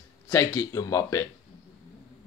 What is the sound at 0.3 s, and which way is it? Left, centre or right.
Speech, centre.